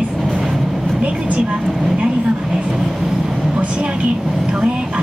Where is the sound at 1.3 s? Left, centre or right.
Right.